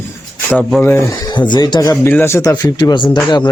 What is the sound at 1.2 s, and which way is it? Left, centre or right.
Speech, left.